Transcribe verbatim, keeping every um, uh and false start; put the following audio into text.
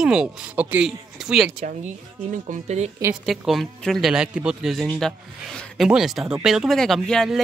Ok, fui al tianguis y me encontré este control de la Xbox trescientos sesenta en buen estado, pero tuve que cambiarle.